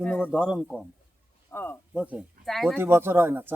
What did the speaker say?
কিন্তু ওর ধরন কম, বুঝছেন? প্রতি বছর হয় না।